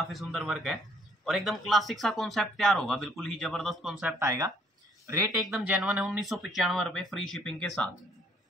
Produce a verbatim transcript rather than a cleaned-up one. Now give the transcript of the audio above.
काफी सुंदर वर्क है और एकदम क्लासिक सा कॉन्सेप्ट तैयार होगा, बिल्कुल ही जबरदस्त कॉन्सेप्ट आएगा। रेट एकदम जेन्युइन है, उन्नीस सौ पचानवे रुपए फ्री शिपिंग के साथ।